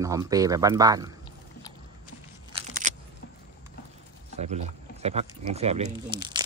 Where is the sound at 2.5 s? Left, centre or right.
Right.